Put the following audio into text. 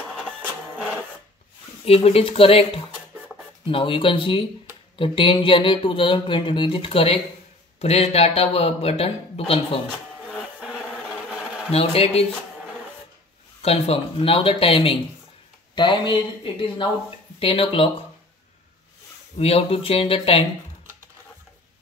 If it is correct, now you can see the 10 January 2022, it is correct. Press data button to confirm. Now date is confirmed. Now the timing. Time is, it is now 10 o'clock. We have to change the time.